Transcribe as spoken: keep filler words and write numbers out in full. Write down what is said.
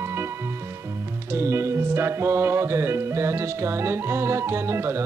Dienstagmorgen werd ich keinen Ärger kennen, weil